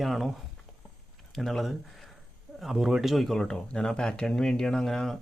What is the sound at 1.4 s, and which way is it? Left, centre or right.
Speech, centre.